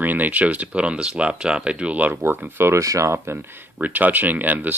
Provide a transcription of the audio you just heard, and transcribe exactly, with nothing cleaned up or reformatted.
They chose to put on this laptop. I do a lot of work in Photoshop and retouching, and this